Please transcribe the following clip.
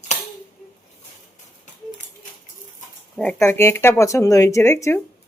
দেখ, তার কেকটা পছন্দ হয়েছে, দেখছো?